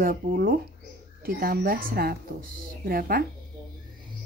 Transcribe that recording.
20 ditambah 100. Berapa?